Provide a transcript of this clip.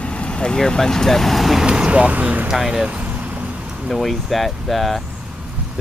I hear a bunch of that squeaky squawking kind of noise that the